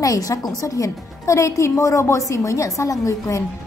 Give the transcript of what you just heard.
Này Jack cũng xuất hiện. Tại đây thì Moroboshi mới nhận ra là người quen.